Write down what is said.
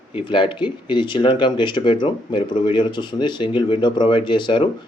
ఈ ఫ్లాట్కి. ఇది children come guest bedroom. మీరు ఇప్పుడు వీడియోలో చూస్తుంది. Single window provide చేశారు.